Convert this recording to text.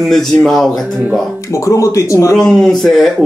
느지마오 같은 거. 뭐 그런 것도 있지만 우렁새.